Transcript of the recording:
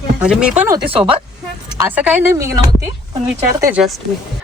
म्हणजे मी पण होती सोबत, असं काही नाही मी नव्हती, पण विचारते जस्ट मी.